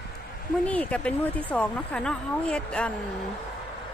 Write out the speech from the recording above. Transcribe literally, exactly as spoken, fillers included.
มื้อนี้ก็เป็นมื้อที่สองเนาะค่ะเนาะเฮาเฮ็ดอัน